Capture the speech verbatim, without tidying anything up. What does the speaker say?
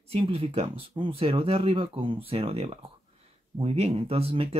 Simplificamos un cero de arriba con un cero de abajo. Muy bien, entonces me queda